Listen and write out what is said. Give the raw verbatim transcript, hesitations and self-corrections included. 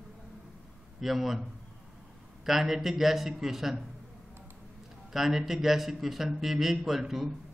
M one. Kinetic gas equation, kinetic gas equation P V equal to.